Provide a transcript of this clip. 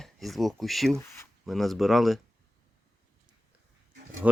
Із двох кущів ми назбирали.